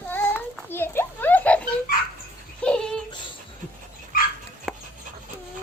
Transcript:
Beautiful.